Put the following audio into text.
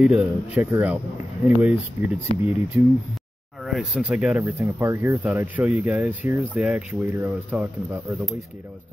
To check her out. Anyways, Bearded CB82. Alright, since I got everything apart here, thought I'd show you guys. Here's the actuator I was talking about, or the wastegate I was